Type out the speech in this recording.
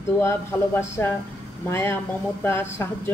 দোয়া, ভালোবাসা, মায়া, মমতা, সাহায্য।